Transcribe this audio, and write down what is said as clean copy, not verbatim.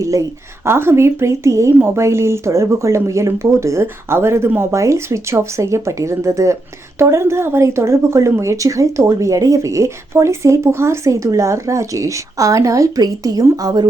இல்லை. ஆகவே பிரீத்தியை மொபைலில் தொடர்பு கொள்ள முயலும் போது அவரது மொபைல் சுவிட்ச் ஆஃப் செய்யப்பட்டிருந்தது. தொடர்ந்து அவரை தொடர்பு கொள்ளும் முயற்சிகள் தோல்வியடையவே போலீசில் புகார் செய்துள்ளார் ராஜேஷ். ஆனால் பிரீத்தியும் அவர்